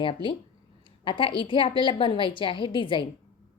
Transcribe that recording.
आपली. आता इथे आपल्याला बनवायची आहे डिझाईन.